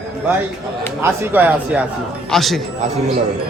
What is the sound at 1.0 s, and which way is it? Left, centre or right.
Speech, centre.